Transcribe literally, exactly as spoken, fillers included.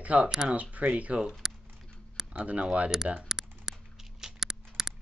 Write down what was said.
Co-op channel's pretty cool. I don't know why I did that.